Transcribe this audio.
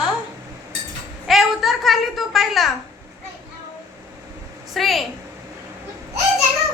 ए, उतर खाली तू पहिला श्री.